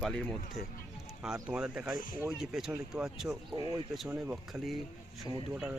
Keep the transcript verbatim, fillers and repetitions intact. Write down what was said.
বালির মধ্যে। আর তোমাদের দেখাই, ওই যে পেছনে দেখতে পাচ্ছ, ওই পেছনে বকখালি সমুদ্রটা।